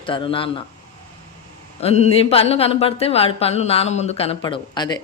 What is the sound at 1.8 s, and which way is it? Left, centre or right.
Speech, left.